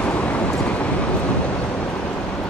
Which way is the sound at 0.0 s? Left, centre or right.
Left.